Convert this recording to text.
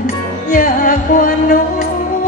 อย่ากวนน้อ